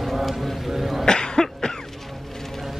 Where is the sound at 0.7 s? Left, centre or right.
Centre.